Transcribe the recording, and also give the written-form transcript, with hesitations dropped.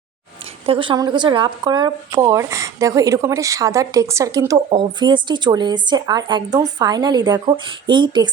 দেখো, সামান্য কিছু রাব করার পর দেখো এরকম একটা সাদা টেক্সচার কিন্তু অবভিয়াসলি চলে এসেছে। আর একদম ফাইনালি দেখো এই।